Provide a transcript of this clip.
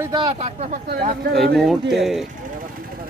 এই মুহূর্তে।